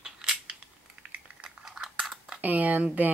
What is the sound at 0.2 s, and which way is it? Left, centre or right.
Scissors, centre.